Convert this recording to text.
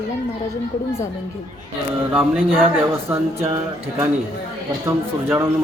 कल्याण महाराजांकडून जाणून घेऊ. रामलिंग ह्या देवस्थानच्या ठिकाणी प्रथम सुरजानंद.